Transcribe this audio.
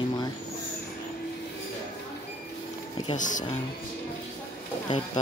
Anymore. I guess bed